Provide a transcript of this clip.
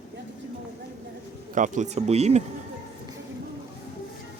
Каплиця Боїмів.